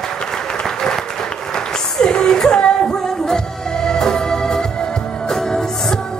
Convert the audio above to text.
Secret witness.